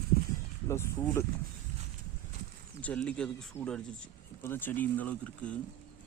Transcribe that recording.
இல்லை சூடு ஜல்லிக்கு அதுக்கு சூடு அடிச்சிருச்சு. இப்போ தான் செடி இந்த அளவுக்கு இருக்குது.